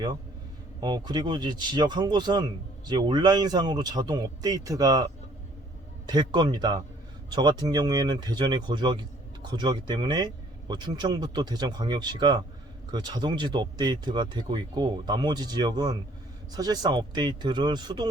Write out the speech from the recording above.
그리고 이제 지역 한 곳은 이제 온라인상으로 자동 업데이트가 될 겁니다. 저 같은 경우에는 대전에 거주하기 때문에 뭐 충청북도 대전광역시가 그 자동지도 업데이트가 되고 있고, 나머지 지역은 사실상 업데이트를 수동.